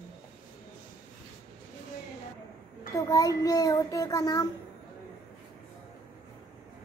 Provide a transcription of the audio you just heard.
तो गाइस मेरे होटल का नाम।